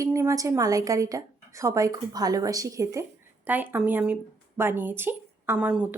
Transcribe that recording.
চিংড়ি মাছের মালাইকারিটা সবাই খুব ভালোবাসি খেতে, তাই আমি বানিয়েছি আমার মতো।